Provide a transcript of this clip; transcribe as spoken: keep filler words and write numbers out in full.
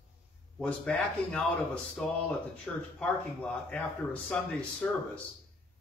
Was backing out of a stall at the church parking lot after a Sunday service.